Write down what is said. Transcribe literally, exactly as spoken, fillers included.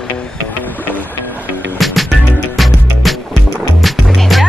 Okay.